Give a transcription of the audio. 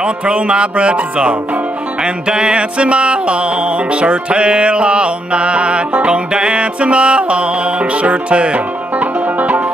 Gonna throw my breeches off and dance in my long shirt tail all night. Gonna dance in my long shirt tail.